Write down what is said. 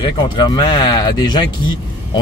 Contrairement à des gens qui ont